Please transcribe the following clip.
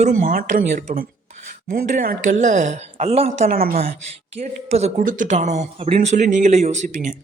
பெரும் மாற்றம் ஏற்படும். 3 நாட்களில் அல்லாஹ் தாலா நம்ம கேட்பதை கொடுத்துட்டானோ அப்படின்னு சொல்லி நீங்களே யோசிப்பீங்க.